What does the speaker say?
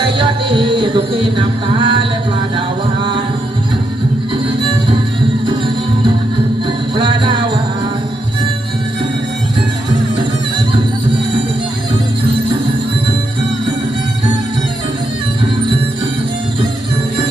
ยอดดีทุกที่น้ำตาและปลาดาวาน ปลาดาวาน